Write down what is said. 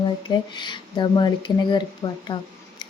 ഇതാ മേളിക്കന്നെ കയറി പോവാട്ടോ.